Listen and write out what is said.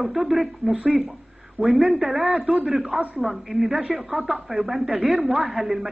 تدرك مصيبة، وان انت لا تدرك أصلا ان ده شيء خطأ فيبقى انت غير مؤهل.